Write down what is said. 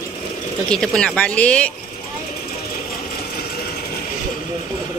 So kita pun nak balik.